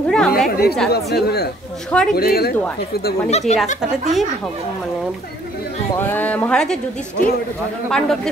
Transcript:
বন্ধুরা, আমরা এখন যাচ্ছি স্বর্গের দুয়ার, মানে যে রাস্তাটা দিয়ে মানে মহারাজা যুধিষ্ঠির পাণ্ডবদের।